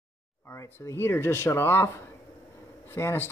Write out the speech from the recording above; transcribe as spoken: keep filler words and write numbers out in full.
All right, so the heater just shut off. Fan is